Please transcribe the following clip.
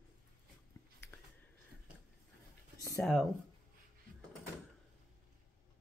So.